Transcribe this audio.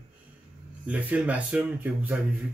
Le film assume que vous avez vu.